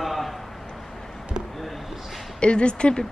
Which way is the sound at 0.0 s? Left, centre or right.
Centre.